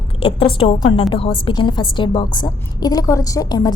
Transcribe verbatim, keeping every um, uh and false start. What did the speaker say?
എത്ര സ്റ്റോക്ക് ഉണ്ടെന്ന്. ഹോസ്പിറ്റലിലെ first aid box. ഇതിൽ കുറച്ച് എമർജൻസി.